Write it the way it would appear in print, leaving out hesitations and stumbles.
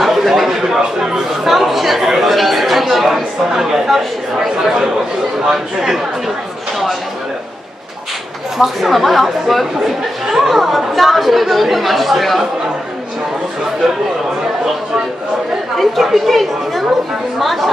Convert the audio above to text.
Tabii. Sumptuous şeyini çalıyorum. Sumptuous. Şöyle. Baksana bayağı böyle pofuduk. Güzel böyle dolgunlaştırıyor. Seninki bütün inanılmaz maşallah.